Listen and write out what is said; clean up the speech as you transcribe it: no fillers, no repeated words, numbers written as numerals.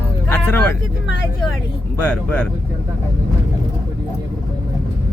आचरवाडी. माळाची वाडी. बर बर.